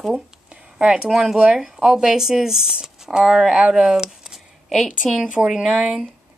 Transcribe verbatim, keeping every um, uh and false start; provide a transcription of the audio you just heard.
Cool. Alright, to One Blair. All bases are out of eighteen forty-nine.